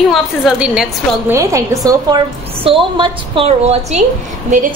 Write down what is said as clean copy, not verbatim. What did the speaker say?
हूँ आपसे जल्दी नेक्स्ट व्लॉग में। Thank you so much for watching. मेरे।